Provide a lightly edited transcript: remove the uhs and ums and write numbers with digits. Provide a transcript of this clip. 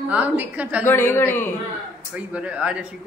हाँ, दिक्कत है। घणी, घणी। कई बार आड़े सी।